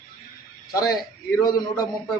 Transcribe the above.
సరే, ఈరోజు 130.